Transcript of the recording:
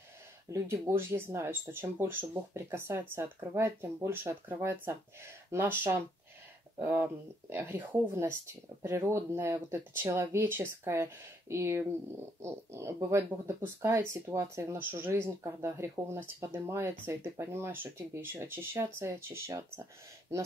Люди Божьи знают, что чем больше Бог прикасается, открывает, тем больше открывается наша греховность природная, вот эта человеческая. И бывает, Бог допускает ситуации в нашу жизнь, когда греховность поднимается, и ты понимаешь, что тебе еще очищаться и очищаться. И